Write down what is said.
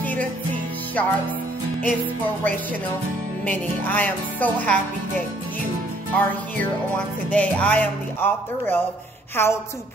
T. Sharp's Inspirational Mini. I am so happy that you are here on today. I am the author of How to